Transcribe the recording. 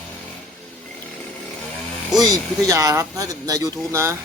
อุ้ยพิทยาครับ ถ้าใน YouTube นะ